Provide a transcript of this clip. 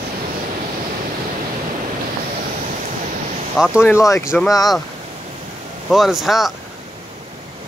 أعطوني like جماعة. هون إسحاق.